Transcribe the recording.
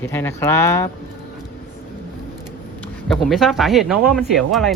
ธิตให้นะครับ แต่ผมไม่ทราบสาเหตุเนาะว่ามันเสียเพราะอะไร。